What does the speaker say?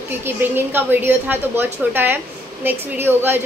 क्योंकि bring in का video था तो बहुत छोटा है। नेक्स्ट वीडियो होगा।